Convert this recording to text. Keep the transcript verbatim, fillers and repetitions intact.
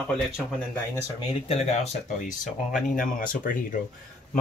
Collection ko ng dinosaur. Mahilig talaga ako sa toys. So kung kanina mga superhero,